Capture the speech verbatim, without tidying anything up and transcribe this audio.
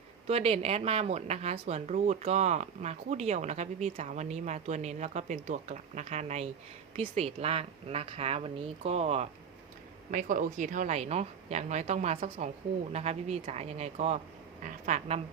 ตัวเด่นแอดมาหมดนะคะ ส่วนรูดก็มาคู่เดียวนะคะพี่ๆจ๋าวันนี้มาตัวเน้นแล้วก็เป็นตัวกลับนะคะในพิเศษล่างนะคะ วันนี้ก็ ไม่ค่อยโอเคเท่าไหร่เนาะอย่างน้อยต้องมาสักสองคู่นะคะพี่ๆจ๋ายังไงก็ ฝากนำ